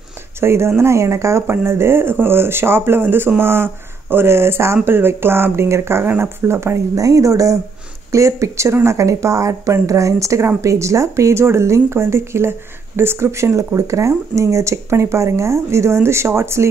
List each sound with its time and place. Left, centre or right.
0.4 s speech: right